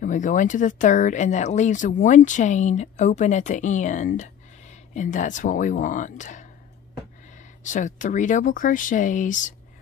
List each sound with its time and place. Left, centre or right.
0.0 s speech: left